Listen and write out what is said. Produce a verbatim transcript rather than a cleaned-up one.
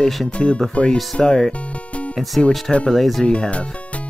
PlayStation two before you start and see which type of laser you have.